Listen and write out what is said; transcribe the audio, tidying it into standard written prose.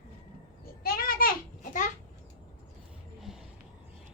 Ito naman, te. Ito.